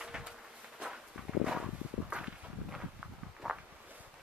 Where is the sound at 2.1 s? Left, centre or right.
Right.